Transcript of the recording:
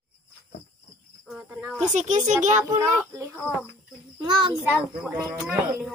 Oh, tanawa. Kisi-kisi gyapon eh. Lihok. Nga. Bisag wa na lihok.